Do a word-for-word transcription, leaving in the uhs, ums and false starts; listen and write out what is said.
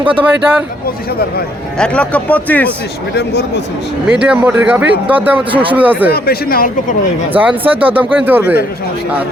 কত ভাই এটার? পঁচিশ হাজার ভাই। এক লক্ষ পঁচিশ। পঁচিশ, মিডিয়াম গরু পঁচিশ। মিডিয়াম বডির গাবি, দরদাম তো সুযোগ সুবিধা আছে। বেশি না, অল্প করা যায় ভাই। জান স্যার দরদাম করে নিতে পারবে।